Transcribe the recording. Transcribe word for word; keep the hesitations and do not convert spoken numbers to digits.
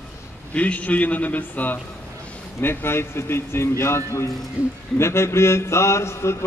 Ти, що є на небесах, нехай святиться ім'я Твоє, нехай прийде царство Твоє.